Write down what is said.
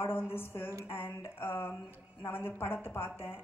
On this film and நான் வந்து படத்தை பார்த்தேன்.